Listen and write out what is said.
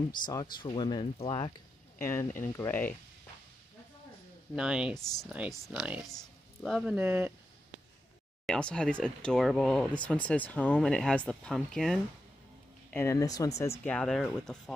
Socks for women, black and in gray. Nice, nice, nice. Loving it. I also have these adorable, this one says home and it has the pumpkin. And then this one says gather with the fall.